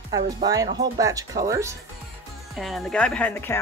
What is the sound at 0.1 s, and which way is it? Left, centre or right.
Speech, centre.